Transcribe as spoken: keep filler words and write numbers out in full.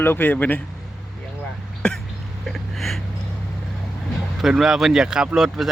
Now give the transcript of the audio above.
ลูกพี่มื้อนี้ เลี้ยงว่า เพิ่นว่าเพิ่นอยากขับรถว่า